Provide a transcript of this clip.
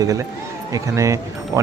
গেলে এখানে।